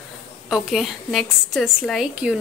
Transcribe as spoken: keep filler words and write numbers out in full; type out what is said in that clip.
Okay, next is like you.